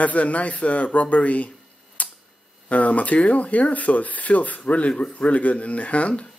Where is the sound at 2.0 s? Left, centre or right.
Left.